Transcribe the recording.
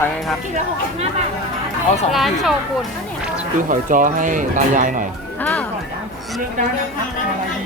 ไปไงครับ ขีดละ65 บาท เอาสอง ร้านโชกุน คือหอยจอให้ตายายหน่อย อ่า เลือกได้นะครับอะไรดี